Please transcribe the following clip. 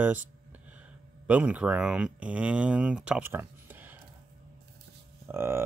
Bowman Chrome, and Topps Chrome.